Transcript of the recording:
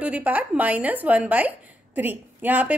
To the power -1/3। यहाँ पे।